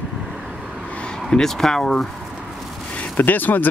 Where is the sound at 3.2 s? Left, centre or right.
Left.